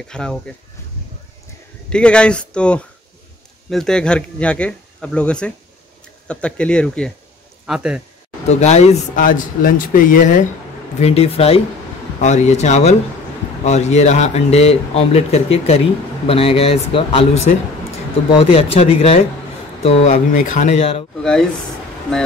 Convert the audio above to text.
खड़ा होके। ठीक है गाइस, तो मिलते हैं घर जाके आप लोगों से, तब तक के लिए रुकिए, आते हैं। तो गाइस आज लंच पे ये है भिंडी फ्राई और ये चावल और ये रहा अंडे ऑमलेट करके करी बनाया गया है इसका आलू से, तो बहुत ही अच्छा दिख रहा है। तो अभी मैं खाने जा रहा हूँ। तो गाइस मैं